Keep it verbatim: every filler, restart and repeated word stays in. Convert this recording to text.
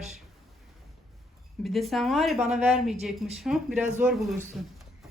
Bir de sen var ya bana vermeyecekmiş. Hı? Biraz zor bulursun.